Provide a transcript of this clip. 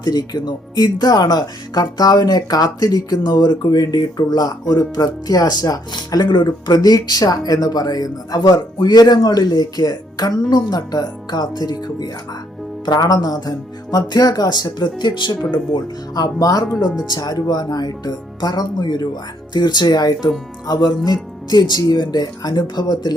കാത്തിരിക്കുന്നു. ഇതാണ് കർത്താവിനെ കാത്തിരിക്കുന്നവർക്ക് വേണ്ടിയിട്ടുള്ള ഒരു പ്രത്യാശ അല്ലെങ്കിൽ ഒരു പ്രതീക്ഷ എന്ന് പറയുന്നത്. അവർ ഉയരങ്ങളിലേക്ക് കണ്ണും നട്ട് കാത്തിരിക്കുകയാണ്. പ്രാണനാഥൻ മധ്യാകാശ പ്രത്യക്ഷപ്പെടുമ്പോൾ ആ മാർവിലൊന്ന് ചാരുവാനായിട്ട്, പറന്നുയരുവാൻ. തീർച്ചയായിട്ടും അവർ നിത്യജീവന്റെ അനുഭവത്തിലേക്ക്.